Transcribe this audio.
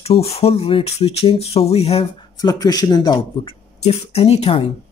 To full rate switching, so we have fluctuation in the output. If any time